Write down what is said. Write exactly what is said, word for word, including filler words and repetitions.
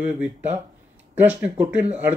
हुए बीतता। कृष्ण कुटिल।